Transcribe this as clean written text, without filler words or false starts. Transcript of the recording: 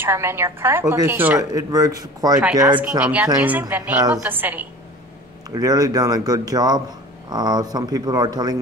Determine your current location. So it works quite good. Try asking again using the name of the city. Really done a good job. Some people are telling